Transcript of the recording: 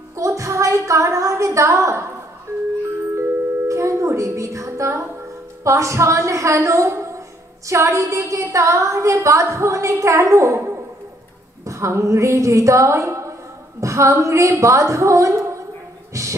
কোথায় কারার দ্বার? কেন রে বিধাতা পাষাণ হেন, চারিদিকে তার বাঁধন কেন? ভাঙরে হৃদয়, ভাঙরে বাঁধন।